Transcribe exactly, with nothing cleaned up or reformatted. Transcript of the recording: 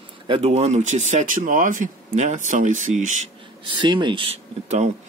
É do ano de setenta e nove, né? São esses Siemens. Então,